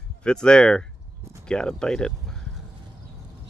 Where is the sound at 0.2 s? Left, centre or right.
Centre.